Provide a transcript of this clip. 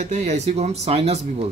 कहते हैं या इसी को हम साइनस भी बोलते हैं।